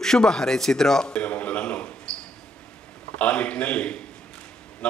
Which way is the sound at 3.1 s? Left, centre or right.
Left.